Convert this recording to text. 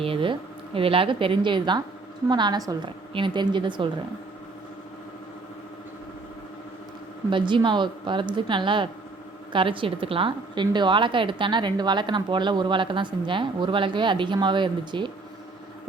இது எல்லாருக்கும் தெரிஞ்சது தான், சும்மா நானாக சொல்கிறேன், எனக்கு தெரிஞ்சதை சொல்கிறேன். பஜ்ஜி மாவு பதத்துக்கு நல்லா கரைச்சி எடுத்துக்கலாம். 2 வாழைக்காய் எடுத்தேன்னா 2 வாழைக்காய் நான் போடல, ஒரு வாழைக்காய் தான் செஞ்சேன். ஒரு வாழைக்காயே அதிகமாகவே இருந்துச்சு.